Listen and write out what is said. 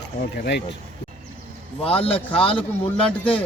Okay, right. వాళ్ళ కాలుకు ముళ్ళంటితే.